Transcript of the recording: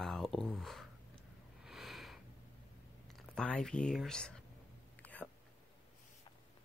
About 5 years. Yep.